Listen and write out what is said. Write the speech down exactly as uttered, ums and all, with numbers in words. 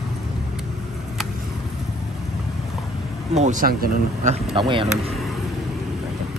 Môi xăng cho nên à, đóng e luôn.